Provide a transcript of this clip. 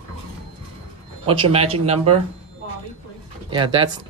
What's your magic number? Bobby, please. Yeah, that's